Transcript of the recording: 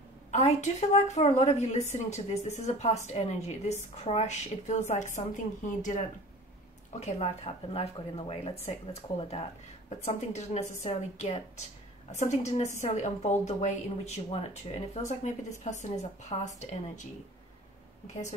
I do feel like for a lot of you listening to this, this is a past energy. This crush, it feels like something here didn't, okay, life happened, life got in the way, let's call it that. But something didn't necessarily unfold the way in which you want it to. And it feels like maybe this person is a past energy. Okay, so